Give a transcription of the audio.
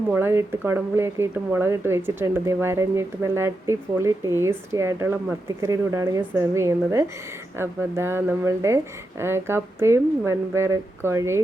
മുളകിട്ട് കുടംപുളിയൊക്കെ ഇട്ട് മുളകിട്ട് വെച്ചിട്ടുണ്ട്. ദേ വരഞ്ഞിട്ട് നല്ല അടിപൊളി ടേസ്റ്റി ആയിട്ടുള്ള മത്തിക്കറിയുടെ കൂടാണ് ഞാൻ സെർവ് ചെയ്യുന്നത്. അപ്പോൾ ദാ നമ്മളുടെ കപ്പയും വൻപയർ കുഴയും.